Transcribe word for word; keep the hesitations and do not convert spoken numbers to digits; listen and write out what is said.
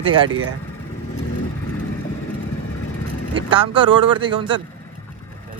ती गाडी आहे. एक काम कर, रोडवरती घेऊन चल.